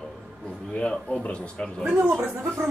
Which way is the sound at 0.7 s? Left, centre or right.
Centre.